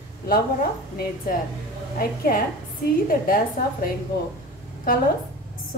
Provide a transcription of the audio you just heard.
Lover of nature. I can see the dash of rainbow colours.